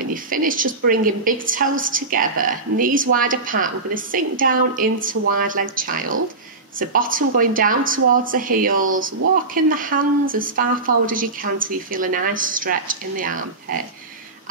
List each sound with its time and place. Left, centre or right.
0.1 s a woman's voice: right